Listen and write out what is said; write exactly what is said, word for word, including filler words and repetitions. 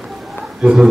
This is